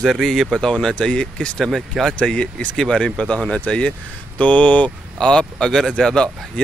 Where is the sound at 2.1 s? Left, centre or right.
Left.